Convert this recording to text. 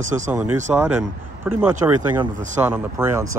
This on the new side, and pretty much everything under the sun on the Preonne side.